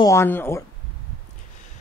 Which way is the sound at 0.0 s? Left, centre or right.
Centre.